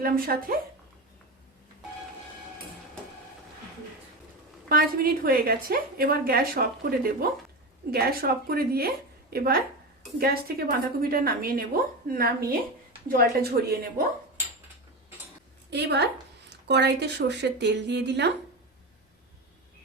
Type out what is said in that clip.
দিলাম সাথে। 5 মিনিট হয়ে গেছে, এবার গ্যাস অফ করে দেব। গ্যাস অফ করে দিয়ে এবার গ্যাস থেকে বাঁধাকপিটা নামিয়ে নেব। নামিয়ে জলটা ঝরিয়ে নেব। এবার কড়াইতে সর্ষের তেল দিয়ে দিলাম।